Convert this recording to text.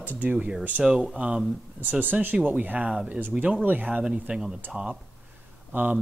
To do here. So essentially what we have is we don't really have anything on the top.